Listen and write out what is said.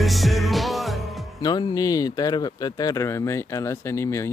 No niin, terve, terve, meikäläisen nimi on.